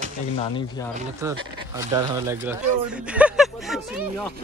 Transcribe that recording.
एक नानी भी आ रहा तो और डर हमें लग रहा।